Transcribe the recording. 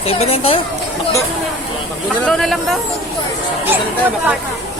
Sa iba na lang tayo. McDo. McDo na lang. McDo na lang daw. McDo na lang tayo, McDo.